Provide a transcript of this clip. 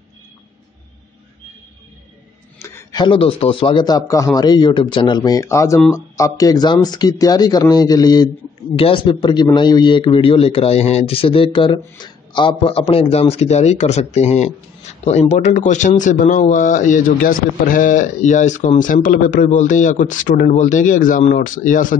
Hello दोस्तों, स्वागत है आपका हमारे यूट्यूब चैनल में। आज हम आपके एग्ज़ाम्स की तैयारी करने के लिए गैस पेपर की बनाई हुई एक वीडियो लेकर आए हैं, जिसे देखकर आप अपने एग्ज़ाम्स की तैयारी कर सकते हैं। तो इम्पोर्टेंट क्वेश्चन से बना हुआ ये जो गैस पेपर है, या इसको हम सैम्पल पेपर भी बोलते हैं, या कुछ स्टूडेंट बोलते हैं कि एग्ज़ाम नोट्स या।